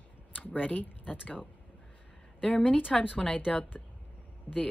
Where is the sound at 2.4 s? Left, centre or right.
Left.